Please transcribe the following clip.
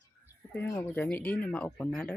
Peb hnub no kuv cov me dib no mas ua quav nav dawb.